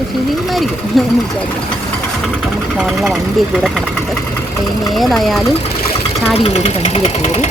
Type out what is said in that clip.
Feel ചെയ്യുമായിരിക്കും എന്ന് വിചാരിക്കുന്നു. നമുക്ക് പോകാനുള്ള വണ്ടിയൊക്കെ ഇവിടെ കിടപ്പുണ്ട്. അപ്പോൾ ഇനി ഏതായാലും ചാടി ഓടി വണ്ടിയിൽ കയറി.